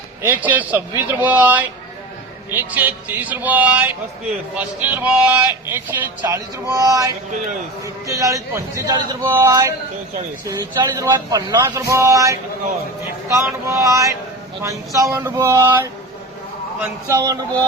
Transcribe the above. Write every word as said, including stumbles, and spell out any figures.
एकशे सव्वीस रुपये, एकशे तीस रुपये, पस्तीस. पस्तीस रुपये, एकशे चाळीस रुपये, एक्केचाळीस. एक्केचाळीस, पंचेचाळीस रुपये, शेहेचाळीस. शेहेचाळीस रुपये, पन्नास रुपये, एकावन्न. एकावन्न रुपये, पंचावन्न रुपये, पंचावन्न रुपये.